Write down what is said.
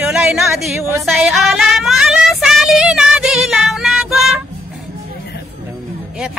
नदी उसै अला मला साली नदी लाउनको।